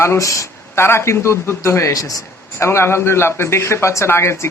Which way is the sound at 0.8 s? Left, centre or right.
Left.